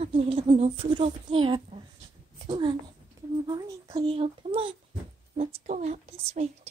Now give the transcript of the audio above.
Lilo, no food over there. Come on. Good morning, Cleo. Come on. Let's go out this way.